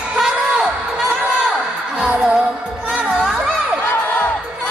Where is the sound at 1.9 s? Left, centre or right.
Centre.